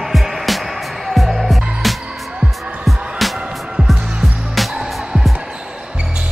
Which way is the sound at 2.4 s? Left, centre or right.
Centre.